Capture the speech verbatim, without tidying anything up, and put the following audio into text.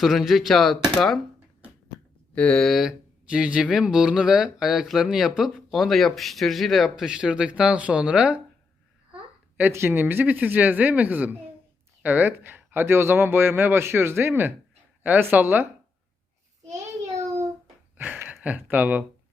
Turuncu kağıttan e, civcivin burnu ve ayaklarını yapıp onu da yapıştırıcıyla yapıştırdıktan sonra etkinliğimizi bitireceğiz, değil mi kızım? Evet. Hadi o zaman boyamaya başlıyoruz, değil mi? El salla. See you. Tamam.